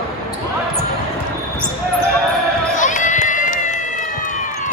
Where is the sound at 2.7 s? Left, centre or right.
Left.